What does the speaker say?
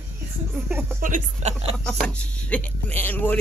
What is that? Oh, shit, man. What